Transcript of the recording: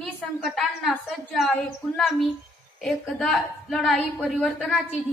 संकटांना सज्ज आहे. पुन्हा मी एकदा लढाई परिवर्तनाची.